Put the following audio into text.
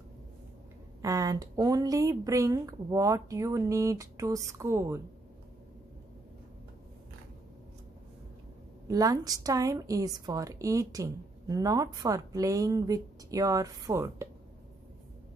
And only bring what you need to school. Lunchtime is for eating, not for playing with your food.